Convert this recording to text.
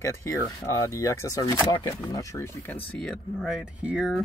Here, the accessory socket. I'm not sure if you can see it right here.